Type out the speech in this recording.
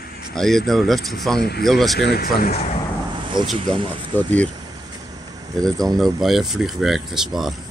Hy het nou lift gevang, heel waarskynlik van Bulshoekdam af tot hier. Het dit hom nou baie vliegwerk gespaar.